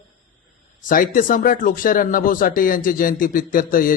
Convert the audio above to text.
साहित्य सम्राट लोकशाहीर अण्णाभाऊ साठे यांची जयंती प्रित्यर्थ.